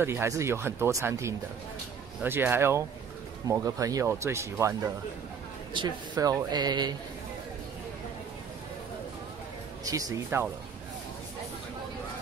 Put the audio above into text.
这里还是有很多餐厅的，而且还有某个朋友最喜欢的 Chick-fil-A。71到了。